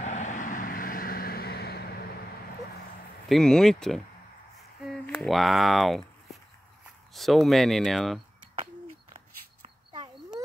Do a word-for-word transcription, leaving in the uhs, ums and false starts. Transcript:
Tem muito. Uhum. Wow. So many, Nana.